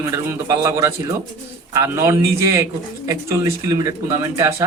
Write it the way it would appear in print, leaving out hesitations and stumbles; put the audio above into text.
পর্যন্ত পাল্লা করা ছিল। আর নর নিজে 41 কিলোমিটার টুর্নামেন্টে আসা।